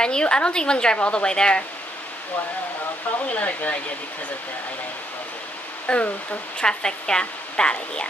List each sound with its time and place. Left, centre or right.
0.0 s a woman's voice: centre
3.3 s speech: left
5.9 s a woman's voice: left